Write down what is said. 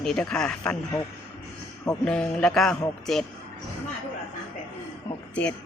นี่เด้อค่ะ ฟัน6 61แล้วก็67 67